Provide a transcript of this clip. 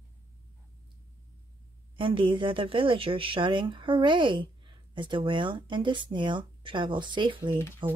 And these are the villagers shouting hooray as the whale and the snail travel safely away.